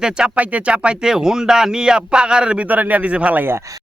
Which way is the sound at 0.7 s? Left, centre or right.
Right.